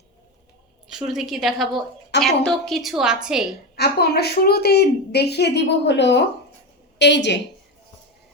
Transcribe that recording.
শুরুতে কি দেখাবো? এত কিছু আছে। আপু, আমরা শুরুতেই দেখিয়ে দিব হলো এই যে।